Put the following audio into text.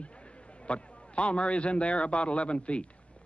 But Palmer is in there about 11 feet.